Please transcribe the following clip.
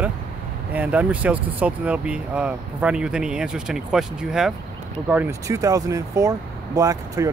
And I'm your sales consultant that'll be providing you with any answers to any questions you have regarding this 2004 black Toyota.